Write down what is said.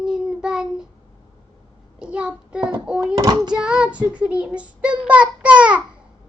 Ben yaptığın oyuncağa tüküreyim, üstüm battı.